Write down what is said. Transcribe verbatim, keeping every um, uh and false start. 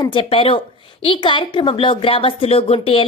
అని చెప్పారు. ఈ కార్యక్రమంలో గ్రామస్తులు గుంటి.